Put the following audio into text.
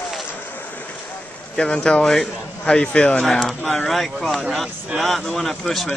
Kevin, tell me how you feeling now. My right quad, not the one I push with.